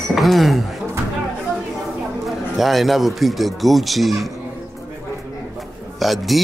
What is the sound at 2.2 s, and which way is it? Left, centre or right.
A man's voice, centre.